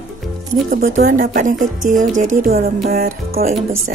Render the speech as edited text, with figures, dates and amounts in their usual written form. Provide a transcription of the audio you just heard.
Ini kebetulan dapat yang kecil, jadi 2 lembar. Kalau yang besar